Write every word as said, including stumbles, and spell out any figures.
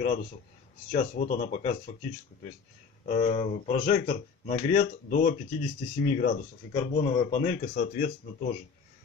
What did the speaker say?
Градусов. Сейчас вот она показывает фактическую. То есть э, прожектор нагрет до пятидесяти семи градусов. И карбоновая панелька, соответственно, тоже.